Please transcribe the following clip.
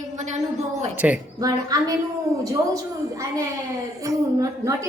મને અનુભવ હોય છે. પણ આમ એનું જોઉં છું અને એનું.